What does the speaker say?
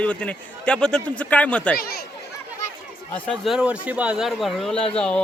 वतीने, त्याबद्दल तुमचं काय मत आहे? असा दरवर्षी बाजार भरवला जावा.